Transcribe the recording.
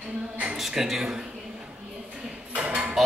I'm just gonna do